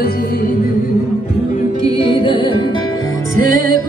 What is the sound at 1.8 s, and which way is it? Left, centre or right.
Music, centre.